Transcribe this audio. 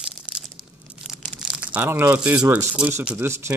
I don't know if these were exclusive to this